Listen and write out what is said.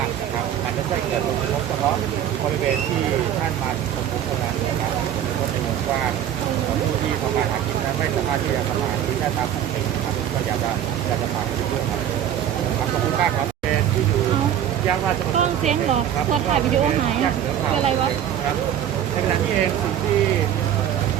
นะครับมันไม่ใช่เกิดผลกระทบเฉพาะบริเวณที่ท่านมาถึงผลกระทบเท่านั้นนะครับผลกระทบในวงกว้างผู้ที่ทำมาหากินนั้นไม่สามารถที่จะทำมาหากินได้ตามปกตินะครับก็อยากจะฝากไว้ด้วยครับ ครับขอบคุณมากครับเป็นที่อยู่แยกราชประสงค์ กล้องเสียงเหรอตัวถ่ายวิดีโอหายอะคืออะไรวะ ครับ ในขณะนี้เองสิ่งที่